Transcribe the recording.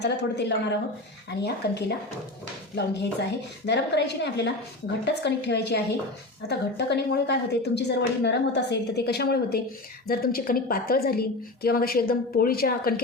हाताला थोडं तेल लावणार आहोत आणि या कणकेला लावून घ्यायचं आहे. नरम करायची नाही आपल्याला, घट्टच कणिक ठेवायची आहे. आता घट्ट कणिकमुळे काय होते, तुमची जर वडी नरम होत असेल तर ते कशामुळे होते, जर तुमची कणिक पातळ झाली किंवा मग अशी एकदम पोळीच्या कणके.